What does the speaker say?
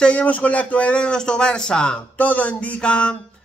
Seguimos con la actualidad de nuestro Barça. Todo indica